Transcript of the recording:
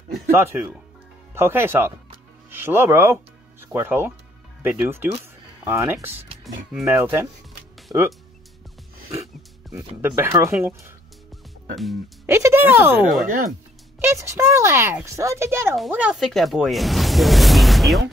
Satu, Pokestop, Slowbro, Squirtle, Bidoof Doof, Onix, Meltan, the barrel. It's a Ditto! It's a Ditto again. It's a Snorlax! It's a Ditto! Look how thick that boy is. Steel.